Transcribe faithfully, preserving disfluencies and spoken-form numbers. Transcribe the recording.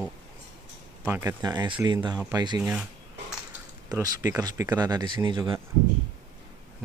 Paketnya Ashley, entah apa isinya. Terus speaker-speaker ada di sini juga.